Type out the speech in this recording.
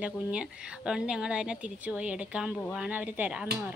കുഞ്ഞ്. അതുകൊണ്ട് ഞങ്ങൾ അതിനെ തിരിച്ചു പോയി എടുക്കാൻ പോവുകയാണ്. അവർ തരാമെന്ന് പറഞ്ഞു.